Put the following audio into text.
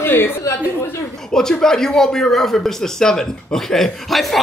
Well, too bad you won't be around for Mr. 7. Okay. High five.